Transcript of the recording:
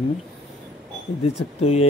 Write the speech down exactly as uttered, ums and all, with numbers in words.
में। ये देख सकते हो ये।